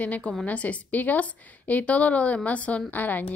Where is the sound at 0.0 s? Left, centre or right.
Left.